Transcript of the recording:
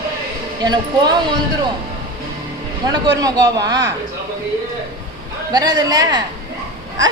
எனக்கு கோவம் வந்துடும். உனக்கு வருமா கோபம்? வராதுல்ல?